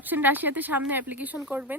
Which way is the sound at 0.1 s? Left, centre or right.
Right.